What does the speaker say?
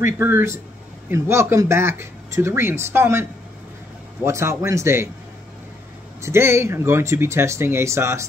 Reapers, and welcome back to the reinstallment What's Hot Wednesday. Today, I'm going to be testing a sauce